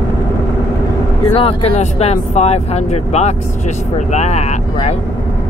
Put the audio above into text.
You're not gonna spend $500 just for that, right?